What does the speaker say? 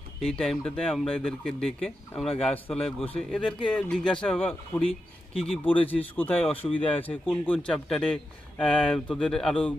এই টাইমটাতে আমরা এদেরকে ডেকে আমরা গাছতলায় বসে এদেরকে জিজ্ঞাসা করি, কী কী পড়েছিস, কোথায় অসুবিধা আছে, কোন কোন চ্যাপ্টারে তোদের আরও।